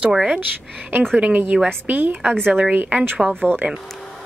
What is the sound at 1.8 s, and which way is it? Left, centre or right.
Speech, right.